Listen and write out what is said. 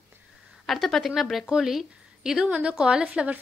அடுத்து பார்த்திங்கன்னா ப்ரெக்கோலி. இதுவும் வந்து காலிஃப்ளவர்.